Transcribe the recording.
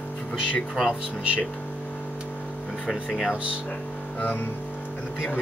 for the sheer craftsmanship than for anything else. And the people.